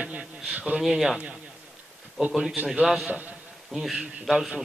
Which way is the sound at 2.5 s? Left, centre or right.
Right.